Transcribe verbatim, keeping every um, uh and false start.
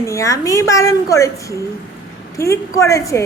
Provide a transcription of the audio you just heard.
আমি বারণ করেছি, ঠিক করেছে।